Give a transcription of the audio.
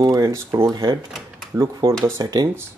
Go and scroll ahead, look for the settings.